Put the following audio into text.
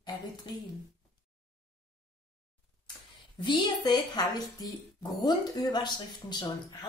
Erythrin. Wie ihr seht, habe ich die Grundüberschriften schon